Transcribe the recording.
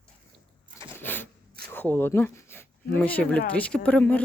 Холодно. Ми ще в електричці перемерзли.